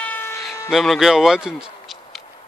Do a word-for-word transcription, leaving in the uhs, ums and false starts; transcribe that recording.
Ne mogu ja uvatit.